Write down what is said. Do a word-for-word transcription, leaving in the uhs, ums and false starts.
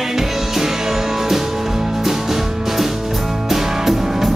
Kid.